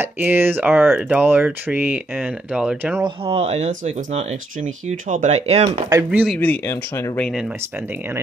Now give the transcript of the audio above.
That is our Dollar Tree and Dollar General haul. I know this was not an extremely huge haul, but I really, really am trying to rein in my spending, and I